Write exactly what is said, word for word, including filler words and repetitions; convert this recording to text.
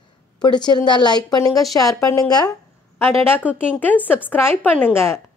பிடிச்சிருந்தா லைக் பண்ணுங்கள், ஷேர் பண்ணுங்கள். அடடா குக்கிங்க்கு சப்ஸ்கிரைப் பண்ணுங்கள்.